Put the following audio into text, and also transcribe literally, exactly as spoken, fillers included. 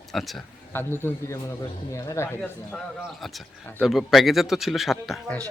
আচ্ছা। আর নতুন পিঠে মনে করে কিনে আনে রাখে দিচ্ছি আমরা। আচ্ছা, তারপর প্যাকেজের তো ছিল সাতটা। হ্যাঁ।